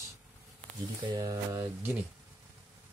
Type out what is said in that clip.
Jadi kayak gini.